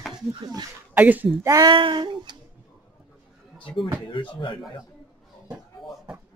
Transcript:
알겠습니다. 지금은 제일 열심히 하려요.